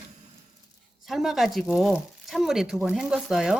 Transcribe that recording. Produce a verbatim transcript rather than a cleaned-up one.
삶아가지고 찬물에 두 번 헹궜어요.